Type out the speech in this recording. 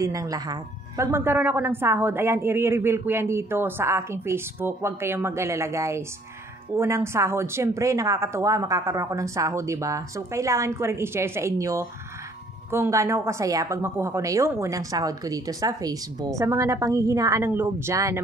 Din ng lahat. Pag magkaroon ako ng sahod, ayan, i-reveal ko yan dito sa aking Facebook. Huwag kayong mag-alala, guys. Unang sahod, syempre nakakatuwa, makakaroon ako ng sahod, diba? So, kailangan ko rin i-share sa inyo kung gaano ko kasaya pag makuha ko na yung unang sahod ko dito sa Facebook. Sa mga napanghihinaan ng loob dyan na